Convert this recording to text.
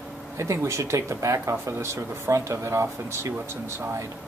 I think we should take the back off of this, or the front of it off, and see what's inside.